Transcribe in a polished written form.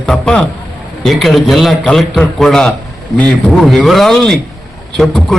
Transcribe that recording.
తప్ప ఇక్కడ జిల్లా కలెక్టర్ కూడా మీ భూ వివరాలని చెప్పుకునే.